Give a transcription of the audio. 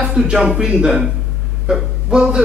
Have to jump in then. Well,